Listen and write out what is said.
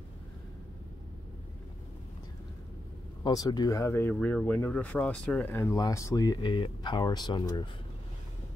Also do have a rear window defroster, and lastly a power sunroof.